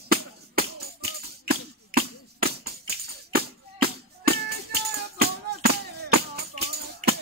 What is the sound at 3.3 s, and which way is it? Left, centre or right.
Music, right.